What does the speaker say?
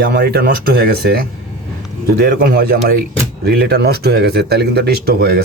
আমার এটা নষ্ট হয়ে গেছে, যদি এরকম হয় যে আমার এই রিলেটা নষ্ট হয়ে গেছে, তাহলে কিন্তু এটা স্টপ হয়ে গেছে।